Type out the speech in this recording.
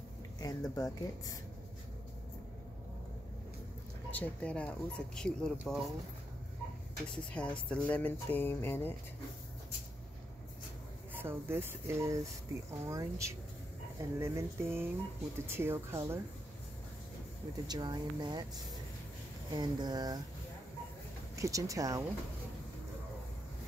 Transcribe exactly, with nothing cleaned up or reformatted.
And the buckets. Check that out. Ooh, it's a cute little bowl. This is, has the lemon theme in it. So this is the orange and lemon theme with the teal color, with the drying mats and the kitchen towel.